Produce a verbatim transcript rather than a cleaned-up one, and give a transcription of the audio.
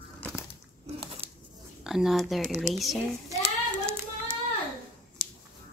Another eraser.